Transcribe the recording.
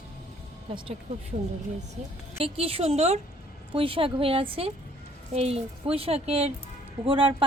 গাছটা খুব সুন্দর হয়েছে। কি সুন্দর পুঁইশাক হয়ে আছে। এই পুঁইশাকের গোড়ার।